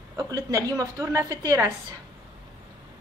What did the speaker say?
اكلتنا اليوم فطورنا في التراس.